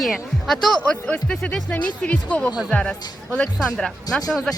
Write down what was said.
А то ось ти сидиш на місці військового зараз, Олександра, нашого.